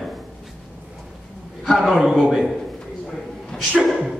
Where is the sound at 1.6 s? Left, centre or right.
Centre.